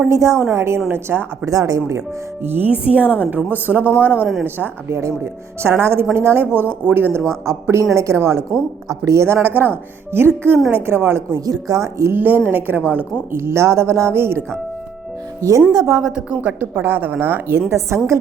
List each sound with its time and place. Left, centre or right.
0.0 s speech: right
1.5 s speech: right
2.4 s speech: right
2.6 s a woman's voice: right
4.4 s speech: right
4.9 s speech: right
7.3 s speech: right
11.3 s a woman's voice: right
12.1 s speech: right
13.3 s speech: right
15.4 s speech: right
16.0 s a woman's voice: centre
16.4 s speech: right
17.7 s speech: right